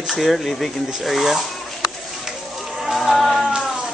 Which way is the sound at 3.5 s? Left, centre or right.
Centre.